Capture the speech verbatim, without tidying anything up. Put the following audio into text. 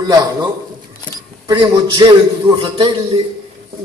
Giuliano, primogenito di due fratelli.